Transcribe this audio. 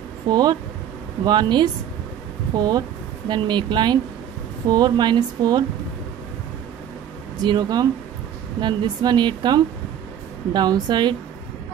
4, 1 is 4. Then make line, 4 minus 4, 0 come. Then this one 8 come downside.